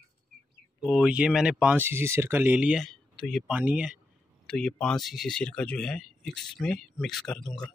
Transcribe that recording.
तो ये मैंने 5 सीसी सिरका ले लिया है। तो ये पानी है, तो ये 5 सीसी सिरका जो है इसमें मिक्स कर दूँगा।